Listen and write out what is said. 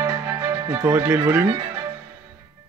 On peut régler le volume.